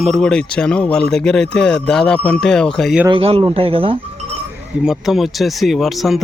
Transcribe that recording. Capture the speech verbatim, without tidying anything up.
Number కూడా ఇచ్చాను. వాళ్ళ దగ్గర అయితే దాదాపు అంటే ఒక ఇరవై గాన్లు ఉంటాయి కదా. ఈ మొత్తం వచ్చేసి వరుసంతా.